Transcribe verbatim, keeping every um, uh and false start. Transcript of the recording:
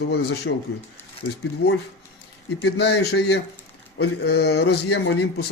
Доволі защолкою. Тобто під Вольф. І під нею ще є оль- е, роз'єм Olympus.